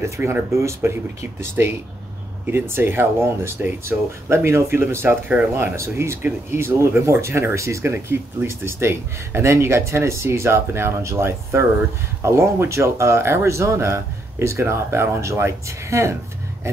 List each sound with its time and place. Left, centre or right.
0.0 s speech: right